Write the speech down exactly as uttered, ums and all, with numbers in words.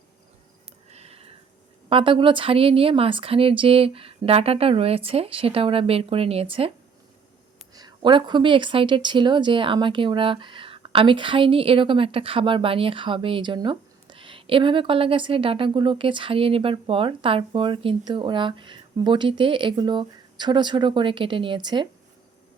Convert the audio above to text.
পাতাগুলো ছাড়িয়ে নিয়ে মাঝখানের যে ডাঁটাটা রয়েছে সেটা ওরা বের করে নিয়েছে। ওরা খুবই এক্সাইটেড ছিল যে আমাকে ওরা আমি খাইনি এরকম একটা খাবার বানিয়ে খাওয়াবে, এই জন্য। এভাবে কলা গাছের ডাঁটাগুলোকে ছাড়িয়ে নেবার পর তারপর কিন্তু ওরা বটিতে এগুলো ছোট ছোট করে কেটে নিয়েছে।